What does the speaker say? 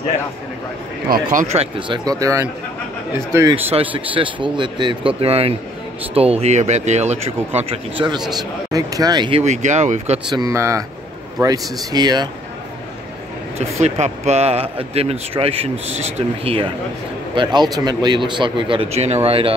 Oh, contractors, they've got their own, it's doing so successful that they've got their own stall here about their electrical contracting services. Okay, here we go. We've got some braces here to flip up a demonstration system here. But ultimately, it looks like we've got a generator.